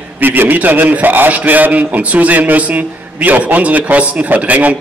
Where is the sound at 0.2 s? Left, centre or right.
Right.